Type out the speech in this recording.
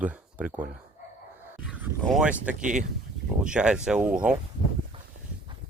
Буде прикольно. Ось такий, виходить, угол.